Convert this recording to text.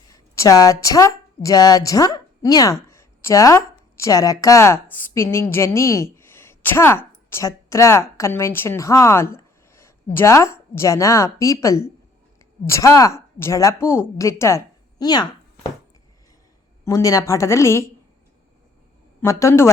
ಚ, ಛ, ಜ, ಝ, ಞ. ಚ ಚರಕ, ಸ್ಪಿನ್ನಿಂಗ್ ಜೆನ್ನಿ. ಛ ಛತ್ರ, ಕನ್ವೆನ್ಷನ್ ಹಾಲ್. ಜ ಜನ, ಪೀಪಲ್. ಝ ಝಳಪು, ಗ್ಲಿಟರ್. ಞ. ಮುಂದಿನ ಪಾಠದಲ್ಲಿ ಮತ್ತೊಂದು.